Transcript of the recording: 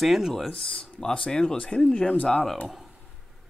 Angeles, Hidden Gems Auto.